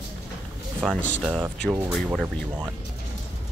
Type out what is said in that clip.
Fun stuff, jewelry, whatever you want.